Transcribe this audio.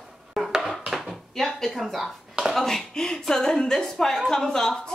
Yep, it comes off. Okay, so then this part comes off.